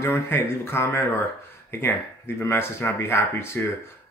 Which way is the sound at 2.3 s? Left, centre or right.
Left.